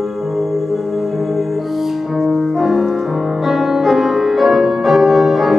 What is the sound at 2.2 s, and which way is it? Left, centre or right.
Music, centre.